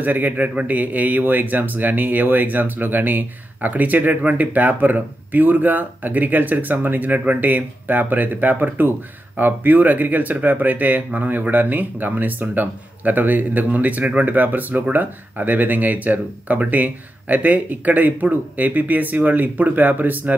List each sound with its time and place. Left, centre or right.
0.0 s speech: right